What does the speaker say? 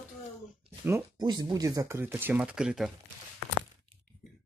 Ну, пусть будет закрыто, чем открыто.